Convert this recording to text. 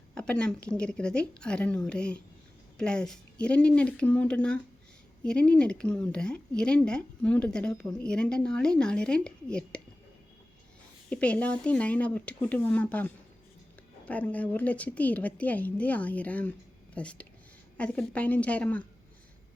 அப்போ நமக்கு இங்கே இருக்கிறது 600 ப்ளஸ் இரண்டின் அடுக்கு மூன்றுனா இரண்டின் அடுக்கு மூன்றை இரண்டை மூன்று தடவை போடணும். இரண்டு நாலு, நாலு ரெண்டு எட்டு. இப்போ எல்லாத்தையும் லைனாக விட்டு கூட்டுவோமாப்பா? பாருங்கள், 1,25,000 ஃபஸ்ட்டு. அதுக்கடுத்து 15,000மா?